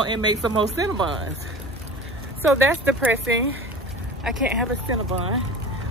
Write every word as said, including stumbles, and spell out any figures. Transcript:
And make some more Cinnabons. So that's depressing. I can't have a Cinnabon.